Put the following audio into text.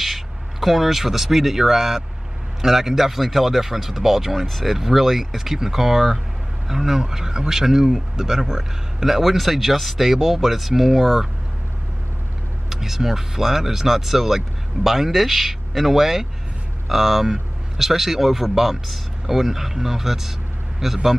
Corners for the speed that you're at, and I can definitely tell a difference with the ball joints. It really is keeping the car, I don't know, I wish I knew the better word. And I wouldn't say just stable, but it's more flat. It's not so like bindish in a way, especially over bumps. I don't know if that's, I guess a bump.